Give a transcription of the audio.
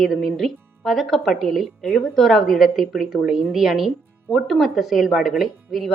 ஏதுமின்றி பதக்கப்பட்டியலில் 71வது இடத்தை பிடித்துள்ள இந்திய அணியின் ஒட்டுமொத்த செயல்பாடுகளை விரிவாக.